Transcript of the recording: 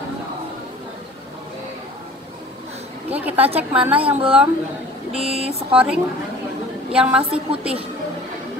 Oke, kita cek mana yang belum di scoring, yang masih putih.